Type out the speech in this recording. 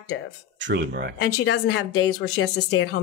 Truly miraculous. And she doesn't have days where she has to stay at home.